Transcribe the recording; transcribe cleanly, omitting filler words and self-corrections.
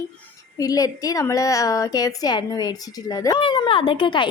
വീട്ടിലെത്തി. നമ്മൾ KFC ആയിരുന്നു മേടിച്ചിട്ടുള്ളത്. അങ്ങനെ നമ്മൾ അതൊക്കെ.